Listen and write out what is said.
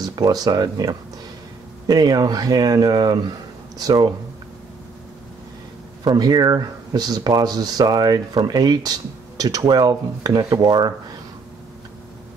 Is the plus side, yeah. Anyhow, and so from here, this is the positive side. From 8 to 12, connect the wire.